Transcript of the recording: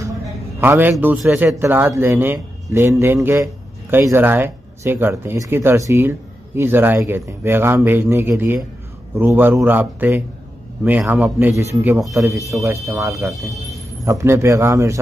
हम एक दूसरे से इत्तलात लेने लेन देन के कई ज़राए से करते हैं। इसकी तरसील ही ज़राए कहते हैं। पैगाम भेजने के लिए रूबरू राब्ते में हम अपने जिस्म के मुख्तलिफ़ हिस्सों का इस्तेमाल करते हैं। अपने पैगाम।